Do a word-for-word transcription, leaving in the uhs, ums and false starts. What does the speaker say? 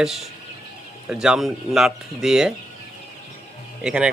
জাম nut দিয়ে এখানে।